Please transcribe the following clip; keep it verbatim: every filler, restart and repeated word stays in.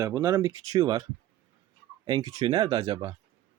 Bunların bir küçüğü var. En küçüğü nerede acaba?